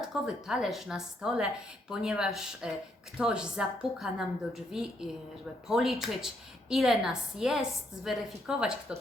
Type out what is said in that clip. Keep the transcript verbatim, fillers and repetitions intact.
Dodatkowy talerz na stole, ponieważ e, ktoś zapuka nam do drzwi, e, żeby policzyć, ile nas jest, zweryfikować, kto.